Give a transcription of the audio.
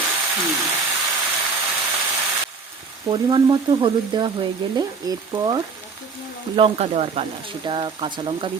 পরিমাণ মতো হলুদ দেওয়া হয়ে গেলে এরপর লঙ্কা দেওয়ার পালা। সেটা কাঁচা লঙ্কা।